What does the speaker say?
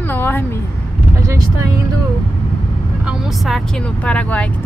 Enorme. A gente tá indo almoçar aqui no Paraguai, que